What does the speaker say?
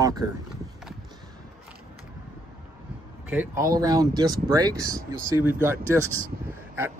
Walker. Okay, all around disc brakes. You'll see we've got discs at